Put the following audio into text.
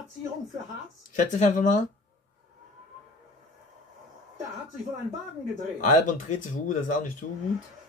Schätze ich einfach mal. Da hat sich wohl ein Wagen gedreht. Albon dreht sich, das ist auch nicht so gut.